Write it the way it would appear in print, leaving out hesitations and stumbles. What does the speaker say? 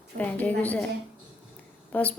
Bence Çok iyi güzel. Bence. Bas.